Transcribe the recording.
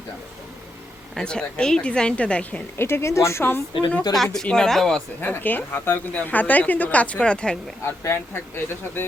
আচ্ছা, এই ডিজাইনটা দেখেন, এটা কিন্তু সম্পূর্ণ কাজ করা দেওয়া আছে, হ্যাঁ, হাতায় কিন্তু কাজ করা থাকবে। আর প্যান্ট থাকবে এটার সাথে।